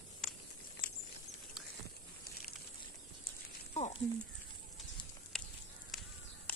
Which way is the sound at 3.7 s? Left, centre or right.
Left.